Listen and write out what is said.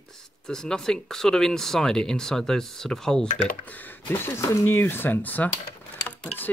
There's nothing sort of inside it, inside those sort of holes bit. This is the new sensor. Let's see.